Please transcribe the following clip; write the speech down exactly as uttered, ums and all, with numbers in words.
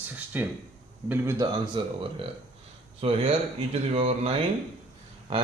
sixteen will be the answer over here. So here e to the power nine.